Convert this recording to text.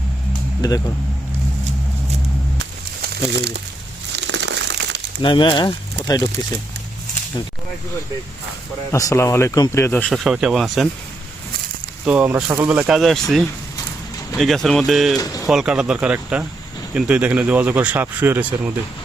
এটা দেখো, এই যে, এই যে। নাইমা কোথায় ঢুকতেছে। আসসালামু আলাইকুম প্রিয় দর্শক, সবাই কেমন আছেন? তো আমরা সকালবেলা কাজে আসছি, এই গাছের মধ্যে ফল কাটা দরকার একটা, কিন্তু এই দেখেন যে অজগর সাপ শুয়ে রয়েছে এর মধ্যে।